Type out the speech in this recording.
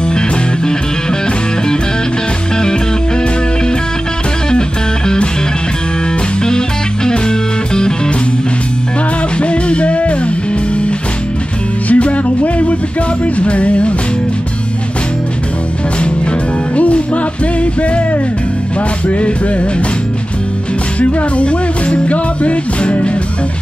My baby, she ran away with the garbage man. Ooh, my baby, my baby, she ran away with the garbage man.